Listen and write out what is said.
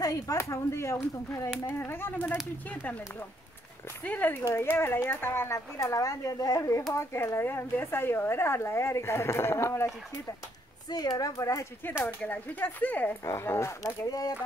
Y pasa un día un tunquero y me dice, regálame la chuchita, me dijo. Sí, le digo, llévela, ya estaba en la pila lavando y entonces fijó que la vieja empieza a llorar, la Erika, porque le damos la chuchita. Sí, lloró por esa chuchita, porque la chucha sí, la quería ella.